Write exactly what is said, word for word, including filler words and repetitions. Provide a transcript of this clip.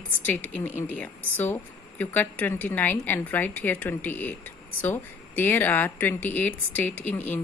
State in India. So you cut twenty-nine and write here twenty-eight. So there are twenty-eight state in India.